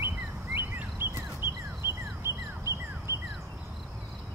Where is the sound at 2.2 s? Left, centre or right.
Right.